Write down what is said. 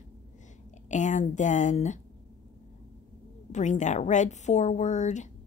And then bring that red forward.